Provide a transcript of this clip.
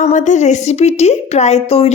আমাদের রেসিপিটি প্রায় তৈরি।